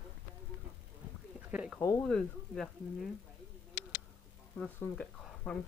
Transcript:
It's getting colder in the afternoon. When the sun gets when